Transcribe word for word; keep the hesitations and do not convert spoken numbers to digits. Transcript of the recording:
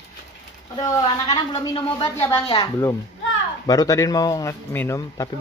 Aduh, anak-anak belum minum obat ya, Bang ya? Belum. Baru tadi mau minum tapi.